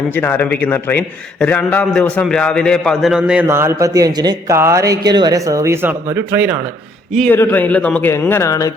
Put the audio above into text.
5-ന് ആരംഭിക്കുന്ന ട്രെയിൻ രണ്ടാം ദിവസം രാവിലെ 11:45 കാരയ്ക്കൽ വരെ സർവീസ് നടത്തുന്ന ഒരു ട്രെയിനാണ്. ഈ ഒരു ട്രെയിനിൽ നമുക്ക് എങ്ങനെയാണ്